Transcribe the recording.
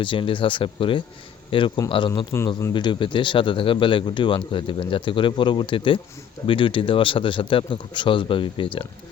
চ্যানেলটি সাবস্ক্রাইব করে এরকম আরও নতুন নতুন ভিডিও পেতে সাথে থাকা বেল আইকনটি অন করে দেবেন, যাতে করে পরবর্তীতে ভিডিওটি দেওয়ার সাথে সাথে আপনি খুব সহজভাবে পেয়ে যান।